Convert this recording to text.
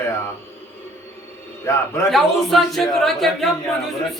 Ya. Ya bırakın oğlum bu Ya Oğuzhan Çakır işi ya, bırakın hakem yapma gözünü ya, bırakın.